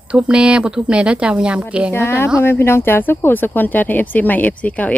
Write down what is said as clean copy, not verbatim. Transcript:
ทุบแน่บ่ทุบแน่แล้วจ้ายามแกงเนาะจ้ะเนาะพ่อแม่พี่น้องจ๋าสุขุสุคนจ้าที่ FC ใหม่ FC เก่า